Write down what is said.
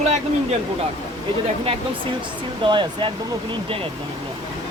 একদম Indian product. এই যে দেখেন, একদম সিল সিল দেওয়া আছে, একদম নতুন ইনটেক একদম এগুলো।